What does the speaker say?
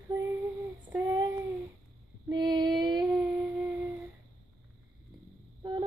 Please stay near.